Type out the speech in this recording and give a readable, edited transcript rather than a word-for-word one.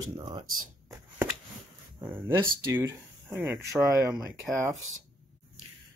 Knots. And this dude, I'm going to try on my calves.